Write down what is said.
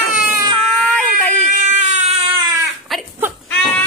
என் கை. அடி.